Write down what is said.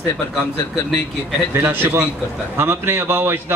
पर गामज़न करने के अहद की तजदीद करता है। हम अपने आबा।